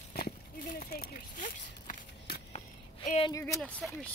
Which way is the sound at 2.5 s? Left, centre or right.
Left.